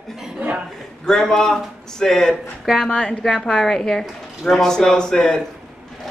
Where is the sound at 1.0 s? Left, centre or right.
Centre.